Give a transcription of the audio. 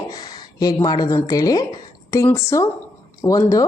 ಹೇಗೆ ಮಾಡೋದು ಅಂತೇಳಿ. ಥಿಂಗ್ಸು ಒಂದು.